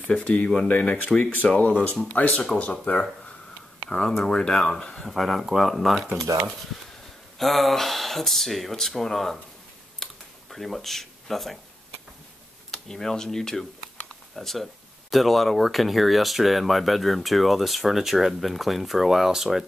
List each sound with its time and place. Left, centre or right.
0.2 s speech: left
2.4 s speech: centre
5.0 s speech: centre
6.2 s speech: right
7.3 s speech: centre
10.0 s computer keyboard: centre
10.5 s speech: centre
12.7 s speech: centre